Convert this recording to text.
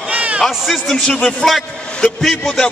Our system should reflect the people that